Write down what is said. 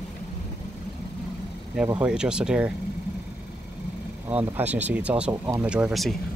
You have a height adjuster there on the passenger seat. It's also on the driver's seat.